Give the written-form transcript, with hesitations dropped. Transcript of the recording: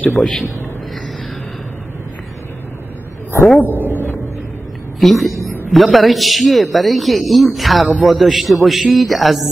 باشید. خب این یا برای چیه؟ برای اینکه این تقوا داشته باشید از.